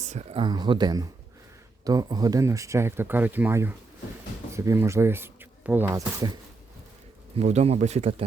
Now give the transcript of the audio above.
Годину. То годину ще, як то кажуть, маю собі можливість полазити. Бо вдома без світла.